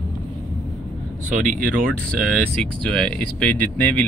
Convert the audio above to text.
Sorry road 6 जो है, इस पे जितने भी।